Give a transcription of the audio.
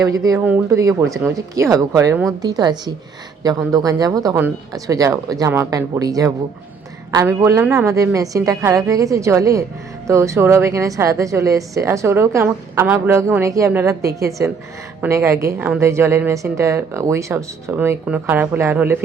যদি এরকম উল্টো দিকে পড়ছে কেন? বলছে কী হবে, ঘরের মধ্যেই তো আছি, যখন দোকান যাব তখন সোজা জামা প্যান্ট পরেই যাব। আমি বললাম না আমাদের মেশিনটা খারাপ হয়ে গেছে জলে, তো সৌরভ এখানে সারাতে চলে এসছে। আর সৌরভকে আমার ব্লগে অনেকেই আপনারা দেখেছেন অনেক আগে, আমাদের জলের মেশিনটা ওই সব সময় কোনো খারাপ হলে আর হলে।